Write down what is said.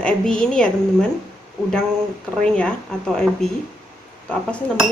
Ebi ini ya teman-teman, udang kering ya, atau ebi atau apa sih namanya.